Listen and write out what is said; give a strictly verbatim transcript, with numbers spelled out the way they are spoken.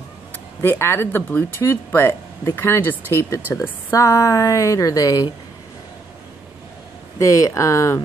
They added the Bluetooth, but they kind of just taped it to the side, or they, they, um,